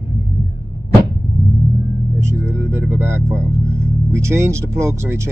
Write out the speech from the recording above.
She's a little bit of a backfire. We changed the plugs and we